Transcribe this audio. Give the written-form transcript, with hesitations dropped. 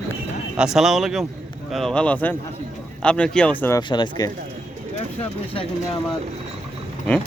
আসসালামু আলাইকুম কাকা, ভালো আছেন? আপনার কি অবস্থা ব্যবসার আজকে? ব্যবসা বেচা কিনে আমার। হুম?